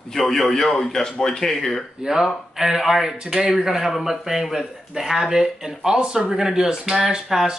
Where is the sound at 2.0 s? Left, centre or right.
Centre.